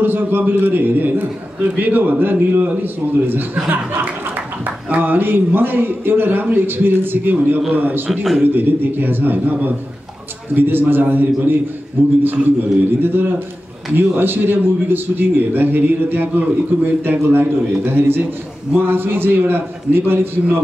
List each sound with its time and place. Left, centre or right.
0.0 s a man's voice: right
4.9 s a man's voice: right
8.1 s a man's voice: centre
8.5 s a man's voice: right